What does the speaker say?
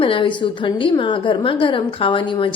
બનાવીશું. ઠંડીમાં ગરમા ગરમ ખાવાની મજા.